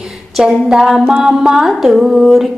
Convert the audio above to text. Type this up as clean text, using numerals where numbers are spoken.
चंदा मामा दूर।